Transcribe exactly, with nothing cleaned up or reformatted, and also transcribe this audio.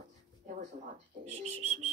It was a lot to get used to.